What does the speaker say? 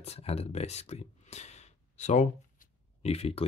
added basically. So if we click